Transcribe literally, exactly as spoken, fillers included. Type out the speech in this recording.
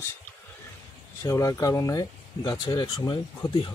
শ্যাওলার কারণে গাছের একসময় ক্ষতি হয়।